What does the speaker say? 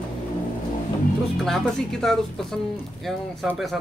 Terus kenapa sih kita harus pesen yang sampai